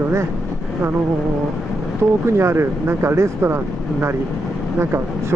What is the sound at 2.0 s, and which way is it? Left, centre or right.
Speech, right.